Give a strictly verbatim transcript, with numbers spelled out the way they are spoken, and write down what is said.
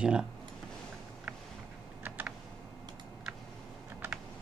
行了。